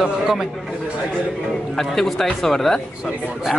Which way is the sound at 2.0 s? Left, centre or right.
Centre.